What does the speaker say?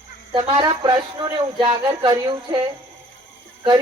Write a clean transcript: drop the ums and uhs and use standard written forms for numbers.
તમારા પ્રશ્નોને ઉજાગર કર્યું છે.